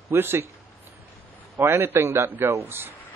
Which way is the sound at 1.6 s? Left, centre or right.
Right.